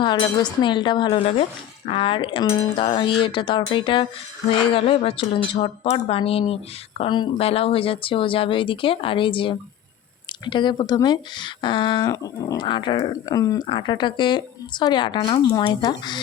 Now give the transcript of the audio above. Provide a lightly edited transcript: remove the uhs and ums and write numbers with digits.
ভালো লাগবে, স্মেলটা ভালো লাগে। আর ইয়েটা তরকারিটা হয়ে গেল। এবার চলুন ঝটপট বানিয়ে নিই, কারণ বেলাও হয়ে যাচ্ছে, ও যাবে ওইদিকে। আর এই যে এটাকে প্রথমে আটাটাকে, সরি আটা না, ময়দা।